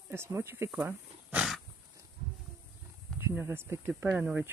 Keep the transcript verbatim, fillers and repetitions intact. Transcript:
Esmo, tu fais quoi? Tu ne respectes pas la nourriture.